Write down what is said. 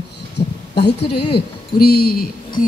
자, 마이크를 우리.